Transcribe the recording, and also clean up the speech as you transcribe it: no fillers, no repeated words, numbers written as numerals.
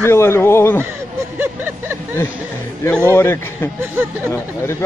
Людмила Львовна и Лорик. Ребята.